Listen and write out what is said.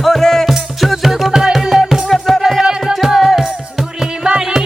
ওরে সুযোগ পাইলে মুখে ধরে পিঠে। ছুরি মারি।